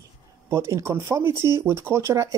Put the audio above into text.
But in conformity with cultural